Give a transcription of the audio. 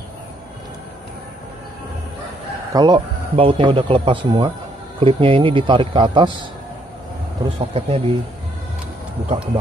Kalau bautnya udah kelepas semua, klipnya ini ditarik ke atas, terus soketnya dibuka ke bawah.